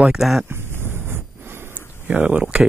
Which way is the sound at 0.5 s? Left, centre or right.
Right.